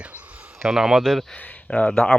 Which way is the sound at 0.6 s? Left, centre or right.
Centre.